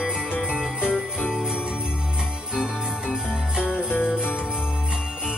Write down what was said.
(no speech)